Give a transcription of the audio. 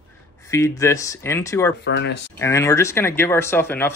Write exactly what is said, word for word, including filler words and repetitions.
Feed this into our furnace, and then we're just gonna give ourselves enough